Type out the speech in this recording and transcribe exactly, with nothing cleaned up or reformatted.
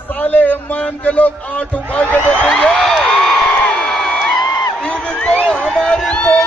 साले M I am के लोग आंख उठा के देखेंगे। इनको हमारी।